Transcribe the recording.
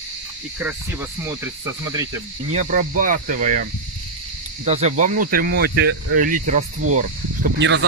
И красиво смотрится, смотрите, не обрабатывая. Даже вовнутрь можете лить раствор, чтобы не